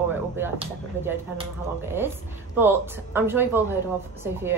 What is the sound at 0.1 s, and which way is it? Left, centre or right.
A woman's voice, centre.